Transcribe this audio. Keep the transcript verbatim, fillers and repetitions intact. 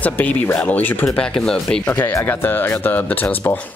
It's a baby rattle. You should put it back in the baby. Okay, I got the I got the, the tennis ball.